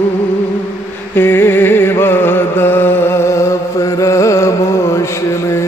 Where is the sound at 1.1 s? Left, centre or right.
Left.